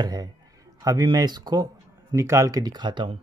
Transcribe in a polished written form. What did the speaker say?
है। अभी मैं इसको निकाल के दिखाता हूँ।